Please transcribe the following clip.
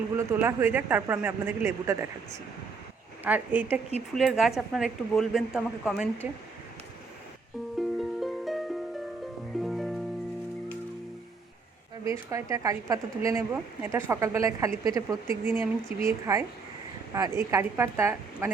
ফুলগুলো তোলা হয়ে যাক, তারপর আমি আপনাদেরকে লেবুটা দেখাচ্ছি। আর এইটা কি ফুলের গাছ আপনারা একটু বলবেন তো আমাকে কমেন্টে। বেশ কয়েকটা কারি পাতা তুলে নেব। এটা সকালবেলায় খালি পেটে প্রত্যেক দিনই আমি চিবিয়ে খাই। আর এই কারি পাতা মানে